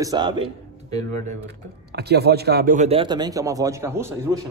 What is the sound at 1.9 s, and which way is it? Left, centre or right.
A man's voice, right.